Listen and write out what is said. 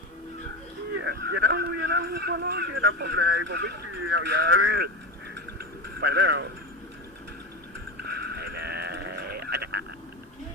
เหี้ยอย่าทำกูอย่าทำกูขอร้องอย่าทำผมเลยผมไม่เกี่ยวอย่า ไปแล้ว ไปไหน